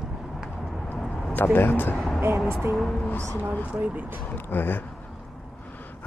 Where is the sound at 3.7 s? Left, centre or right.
Right.